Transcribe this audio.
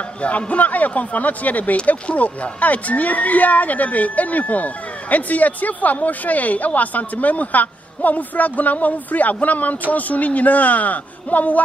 Agona yɛ Kɔmfo Anokye yɛ de bɛyi ekuro a akyinnyeɛ biara nyɛ de bɛyi ɛni ho. Nti atiefo a mohwɛ yɛn ɛwɔ Asanteman mu ha, mo a mofiri Agona, mo a mofiri Agona mantoɔnso no nyinaa, mo a mowɔ.